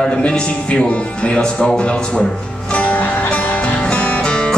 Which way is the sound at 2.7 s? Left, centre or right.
Left.